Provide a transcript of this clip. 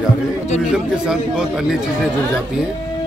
जा रहे हैं। टूरिज्म के साथ बहुत अन्य चीज़ें जुड़ जाती हैं।